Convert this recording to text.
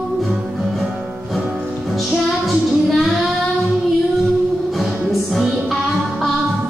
Try to deny you must be out of.